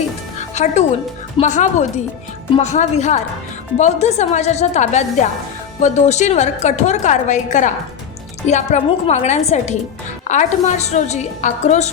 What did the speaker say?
हटवून महाबोधी महाविहार बौद्ध समाजाच्या ताब्यात द्या व दोषींवर कठोर कारवाई करा, या प्रमुख मागण्यांसाठी 8 मार्च रोजी आक्रोश.